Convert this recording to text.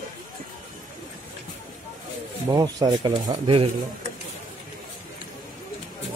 बहुत सारे कलर। हाँ, धीरे धीरे।